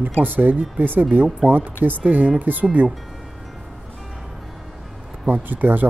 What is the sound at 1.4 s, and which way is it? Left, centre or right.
Speech, centre.